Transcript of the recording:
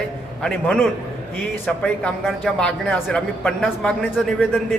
आणि म्हणून ही सफाई कामगारांच्या मागण्या असेल, आम्ही 50 मागणीचं निवेदन दिलं.